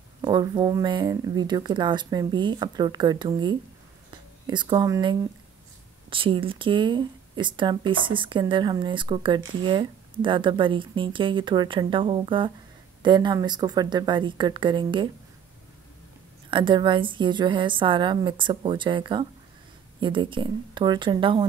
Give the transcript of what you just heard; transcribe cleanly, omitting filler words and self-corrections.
और वो मैं वीडियो के लास्ट में भी अपलोड कर दूँगी। इसको हमने छील के इस तरह पीसेस के अंदर हमने इसको कर दिया है, ज़्यादा बारीक नहीं किया। ये थोड़ा ठंडा होगा then हम इसको फर्दर बारीक कट करेंगे, अदरवाइज़ ये जो है सारा मिक्सअप हो जाएगा। ये देखें, थोड़ा ठंडा होने।